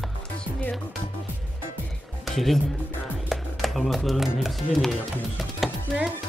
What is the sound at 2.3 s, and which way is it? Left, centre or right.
Speech, centre.